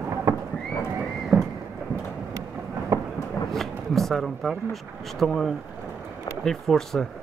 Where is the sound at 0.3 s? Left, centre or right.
Right.